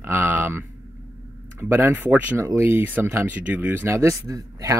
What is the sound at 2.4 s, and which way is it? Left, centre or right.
Speech, right.